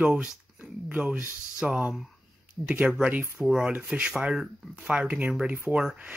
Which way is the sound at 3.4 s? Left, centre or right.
Centre.